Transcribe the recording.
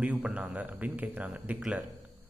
முடிவு பண்ணாங்க அப்படின்னு கேட்குறாங்க. டிக்ளேர்.